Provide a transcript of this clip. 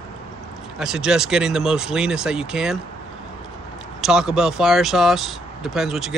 I suggest getting the most leanest that you can. Taco Bell fire sauce, depends what you